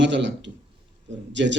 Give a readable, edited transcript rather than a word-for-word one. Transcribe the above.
लागतो, ज्याच्या.